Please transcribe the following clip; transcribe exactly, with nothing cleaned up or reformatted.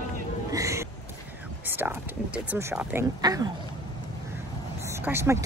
We stopped and did some shopping. Ow. Scratched my